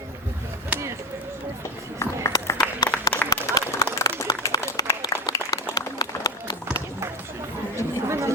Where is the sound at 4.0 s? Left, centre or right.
Left.